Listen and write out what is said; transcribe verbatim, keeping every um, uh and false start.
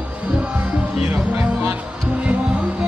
มีดอกไม้อ่อน